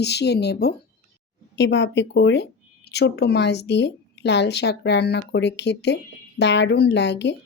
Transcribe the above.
মিশিয়ে নেব। এভাবে করে ছোট মাছ দিয়ে লাল শাক রান্না করে খেতে দারুণ লাগে।